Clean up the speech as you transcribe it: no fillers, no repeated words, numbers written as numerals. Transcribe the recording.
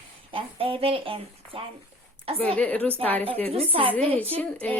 Yani, böyle, yani aslında Böyle Rus tariflerini Rus tarifleri, sizin için Türk,